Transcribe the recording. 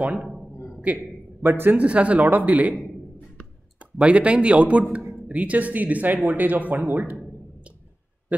Okay, but since this has a lot of delay, by the time the output reaches the desired voltage of 1 volt, the